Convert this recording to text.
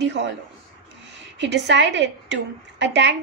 The hollow. He decided to attack.